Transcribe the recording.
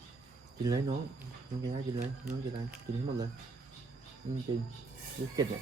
กินเลยน้อง น้องกินได้กินเลยน้องกินอะไรกินให้หมดเลย กินลูกเกดเนี่ย